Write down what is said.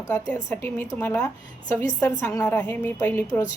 का, त्यासाठी मी तुम्हाला सविस्तर सांगणार आहे. मी पहिली प्रोसेस.